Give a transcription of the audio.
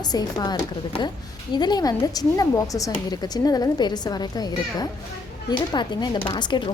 சேஃபாக இருக்கிறதுக்கு. இதுலேயே வந்து சின்ன பாக்ஸஸும் இருக்குது. சின்னதுலேருந்து பெருசு வரைக்கும் இருக்குது. இது பார்த்திங்கன்னா இந்த பாஸ்கெட்.